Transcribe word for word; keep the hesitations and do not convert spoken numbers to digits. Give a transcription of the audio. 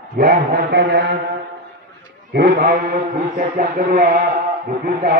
Ya, nampaknya game out di set yang kedua dipindah.